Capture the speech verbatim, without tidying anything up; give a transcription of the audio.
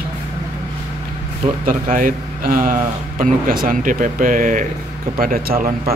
Bu, terkait uh, penugasan D P P kepada calon Pak.